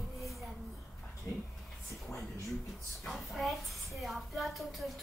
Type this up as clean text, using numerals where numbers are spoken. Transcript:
Les amis. OK. C'est quoi le jeu que tu En fait, c'est un plateau.